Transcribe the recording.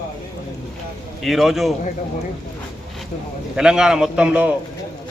ఈరోజు తెలంగాణ మొత్తంలో.